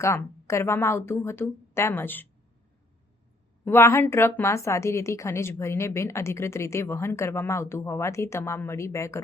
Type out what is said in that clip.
કામ કરવામાં આવતું હતું, તેમજ વાહન ટ્રકમાં સાદી રેતી ખનીજ ભરીને બિન અધિકૃત રીતે વહન કરવામાં આવતું હોવાથી તમામ મળી 2 કરોડ.